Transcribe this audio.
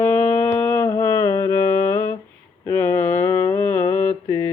হারা রাতে।